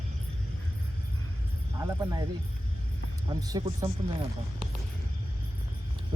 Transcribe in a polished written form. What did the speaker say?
आला पण नाही रे, आमची शेकोटी संपून जाईल आता.